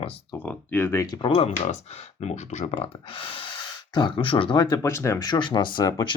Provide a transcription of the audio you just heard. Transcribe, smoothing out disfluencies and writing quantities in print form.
Ось того є деякі проблеми зараз, не можу дуже брати. Так, ну що ж, давайте почнемо. Що ж у нас?